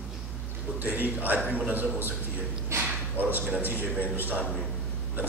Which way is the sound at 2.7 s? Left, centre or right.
Right.